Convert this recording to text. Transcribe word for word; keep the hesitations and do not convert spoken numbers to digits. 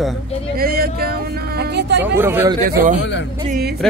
Yo digo que uno. Aquí estoy. Puro frijol queso, ¿va? Sí.